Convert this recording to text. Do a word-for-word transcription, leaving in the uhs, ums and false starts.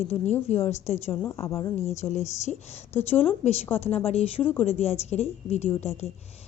কিন্তু নিউ ভিউয়ার্সদের জন্য আবারও নিয়ে চলে এসেছি। তো চলুন বেশি কথা না বাড়িয়ে শুরু করে দিই আজকের এই ভিডিওটাকে।